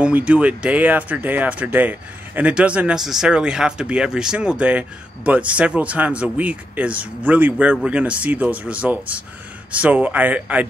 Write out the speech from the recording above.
When we do it day after day after day. And it doesn't necessarily have to be every single day, but several times a week is really where we're going to see those results. So I